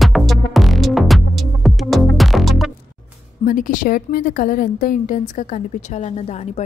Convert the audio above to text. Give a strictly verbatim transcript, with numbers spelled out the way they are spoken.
మనకి షర్ట్ మీద కలర్ ఎంత ఇంటెన్స్గా కనిపించాలన్న దాన్ని.